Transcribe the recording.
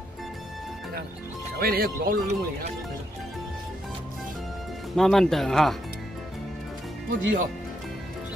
小威，你骨头弄。慢慢等哈。不急哦。